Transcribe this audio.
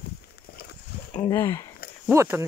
Да. Вот он.